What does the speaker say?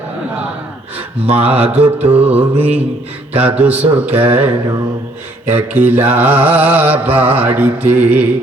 মাগো তুমি কাঁদছো কেন একলা বাড়িতে?